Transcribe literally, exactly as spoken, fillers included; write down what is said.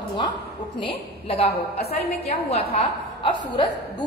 धुआं उठने लगा हो। असल में क्या हुआ था, अब सूरज।